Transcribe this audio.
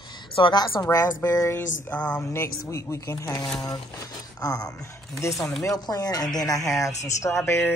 So I got some raspberries. Next week we can have this on the meal plan. And then I have some strawberries.